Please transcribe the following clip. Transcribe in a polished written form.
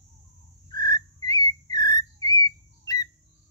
(no speech)